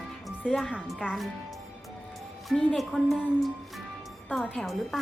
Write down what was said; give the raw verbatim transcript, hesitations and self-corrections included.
แถวซื้ออาหารกัน มีเด็กคนหนึ่ง ต่อแถวหรือเปล่า